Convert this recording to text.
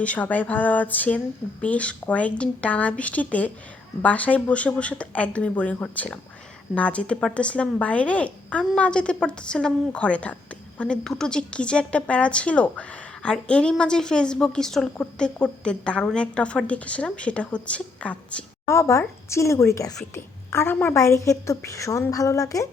সবাই ভালো আছেন। বেশ কয়েকদিন টানা বৃষ্টিতে বাসায় বসে বসে তো একদমই বোরিং হচ্ছিলাম, না যেতে পারতেছিলাম বাইরে আর না যেতে পারতেছিলাম ঘরে থাকতে, মানে দুটো যে কী যে একটা প্যারা ছিল। আর এরই মাঝে ফেসবুক স্ক্রল করতে করতে দারুণ একটা অফার দেখেছিলাম, সেটা হচ্ছে কাচ্চি, আবার চিলিগুড়ি ক্যাফেতে। আর আমার বাইরে খেতে তো ভীষণ ভালো লাগে।